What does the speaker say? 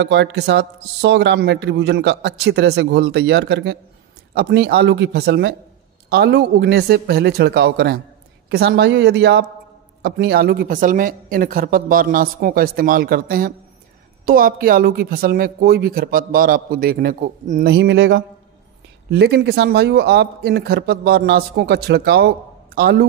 Paraquat के साथ 100 ग्राम मेट्रीब्यूजन का अच्छी तरह से घोल तैयार करके अपनी आलू की फसल में आलू उगने से पहले छिड़काव करें। किसान भाइयों, यदि आप अपनी आलू की फसल में इन खरपतवार नाशकों का इस्तेमाल करते हैं तो आपकी आलू की फसल में कोई भी खरपतवार आपको देखने को नहीं मिलेगा। लेकिन किसान भाइयों, आप इन खरपतवार नाशकों का छिड़काव आलू